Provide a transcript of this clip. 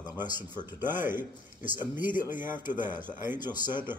The lesson for today is immediately after that, the angel said to